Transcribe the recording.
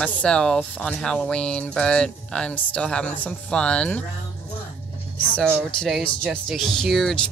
Myself on Halloween, but I'm still having some fun. So today's just a huge